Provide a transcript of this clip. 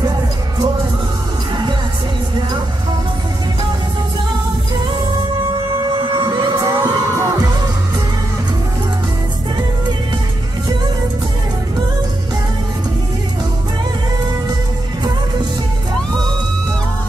Boy, I'm gonna change now.